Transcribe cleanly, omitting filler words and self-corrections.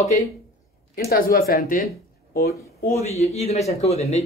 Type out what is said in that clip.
Okay, intaas waa fahanteen oo uudi iyo iidi meeshaan ka wadanay.